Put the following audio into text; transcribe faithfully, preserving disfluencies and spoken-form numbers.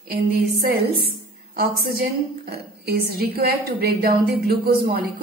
In the cells, oxygen uh, is required to break down the glucose molecule.